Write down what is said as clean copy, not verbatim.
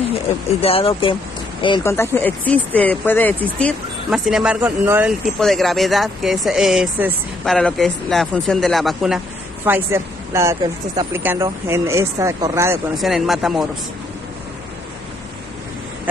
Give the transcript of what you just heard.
Dado que el contagio existe, puede existir, mas sin embargo no el tipo de gravedad que es para lo que es la función de la vacuna Pfizer, la que se está aplicando en esta jornada de vacunación en Matamoros.